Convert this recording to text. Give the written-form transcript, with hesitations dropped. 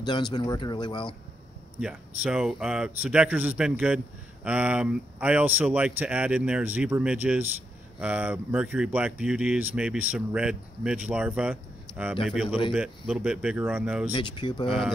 Dunn's been working really well. Yeah, so Deckers has been good. I also like to add in there zebra midges, mercury black beauties, maybe some red midge larvae, maybe a little bit bigger on those. Midge pupa.